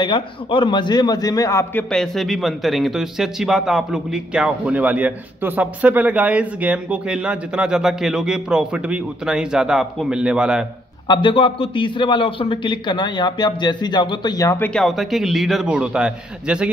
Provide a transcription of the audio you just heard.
और मजे मजे में आपके पैसे भी बनते रहेंगे। तो इससे अच्छी बात आप लोगों के लिए क्या होने वाली है। तो सबसे पहले गाइस गेम को खेलना, जितना ज्यादा खेलोगे प्रॉफिट भी उतना ही ज्यादा आपको मिलने वाला है। अब देखो आपको तीसरे वाले ऑप्शन पे क्लिक करना है। यहाँ पे आप जैसे ही जाओगे तो यहाँ पे क्या होता है कि एक लीडर बोर्ड होता है। जैसे कि